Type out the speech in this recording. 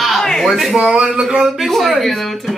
One small one, look at all the big ones.